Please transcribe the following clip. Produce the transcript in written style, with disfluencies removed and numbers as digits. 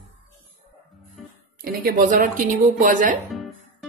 এনেকে বজাৰত কিনিবও পোৱা যায়।